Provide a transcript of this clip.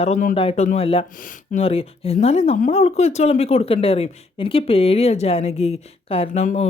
വേറൊന്നും ഉണ്ടായിട്ടൊന്നുമല്ല എന്ന് പറയും. എന്നാലും നമ്മളവൾക്ക് വെച്ച് വിളമ്പി കൊടുക്കണ്ടേ അറിയും. എനിക്ക് പേടിയാണ് ജാനകി, കാരണം.